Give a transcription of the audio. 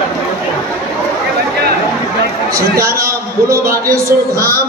सीताराम बोलो बागेश्वर धाम।